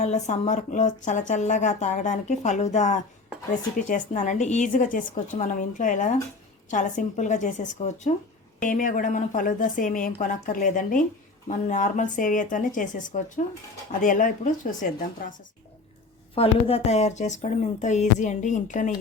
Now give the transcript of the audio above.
సమ్మర్లో చల్లచల్లగా తాగడానికి ఫలూదా రెసిపీ చేస్తున్నానండి. ఈజీగా చేసుకోవచ్చు మనం ఇంట్లో, ఎలా చాలా సింపుల్గా చేసేసుకోవచ్చు. సేమియా కూడా మనం ఫలూదా సేమియా ఏం కొనక్కర్లేదండి, మనం నార్మల్ సేమియాతోనే చేసేసుకోవచ్చు. అది ఎలా ఇప్పుడు చూసేద్దాం ప్రాసెస్. ఫలూదా తయారు చేసుకోవడం ఎంతో ఈజీ అండి, ఇంట్లోనే.